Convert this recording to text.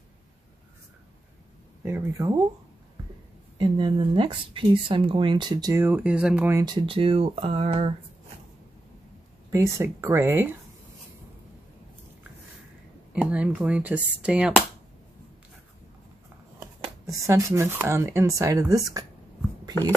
There we go. And then the next piece I'm going to do is I'm going to do our basic gray. And I'm going to stamp the sentiment on the inside of this piece.